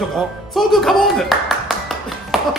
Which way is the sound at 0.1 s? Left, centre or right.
Centre.